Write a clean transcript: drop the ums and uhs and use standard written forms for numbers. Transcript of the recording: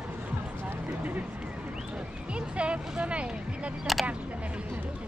কিনছে, বুঝো নাই, কিনা দিতেছে আমি।